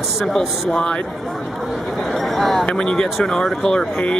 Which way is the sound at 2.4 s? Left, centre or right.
Centre.